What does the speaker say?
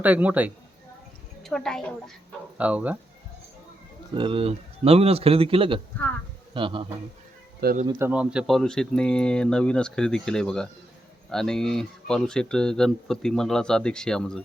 छोटा आहे का मोठा आहे? छोटा आहे एवढा. हो का? तर नवीनच खरेदी केलं का? हा. हां. तर मित्रांनो, आमच्या पालू शेटने नवीनच खरेदी केलं आहे बघा. आणि पालू शेठ गणपती मंडळाचा अध्यक्ष आहे आमचं.